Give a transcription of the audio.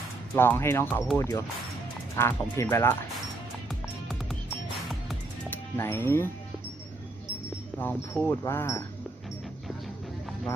ลองให้น้องเขาพูดอยู่ ผมพิมพ์ไปละ ไหน ลองพูดว่า